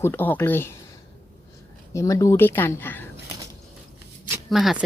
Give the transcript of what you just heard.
ขุดออกเลย เดี๋ยวมาดูด้วยกันค่ะ มหัศ